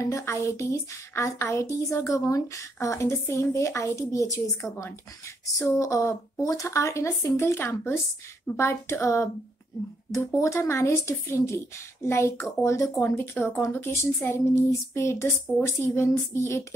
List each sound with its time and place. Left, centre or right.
0.0 s speech: left
5.6 s speech: left
13.0 s speech: left